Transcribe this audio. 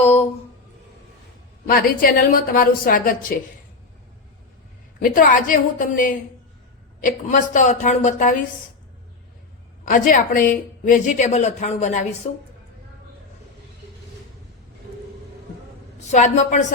મારી ચેનલમાં તમારું સ્વાગત છે. મિત્રો, આજે હું તમને એક મસ્ત અથાણું બતાવીશ. આજે આપણે વેજીટેબલ અથાણું બનાવીશું. સ્વાદમાં પણ.